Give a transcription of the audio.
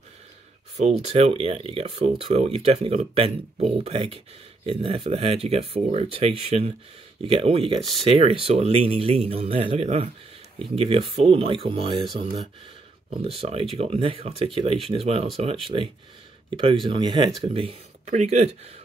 Full tilt, yeah, you get full tilt. You've definitely got a bent ball peg in there for the head. You get full rotation. You get serious sort of leany lean on there. Look at that. You can give you a full Michael Myers on the side. You got neck articulation as well. So actually, your posing on your head's going to be pretty good.